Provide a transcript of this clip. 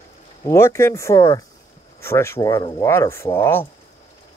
Looking for freshwater waterfall.